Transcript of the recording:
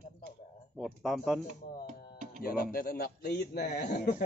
Bột 8 tấn. Giờ năp đít, năp đít nè.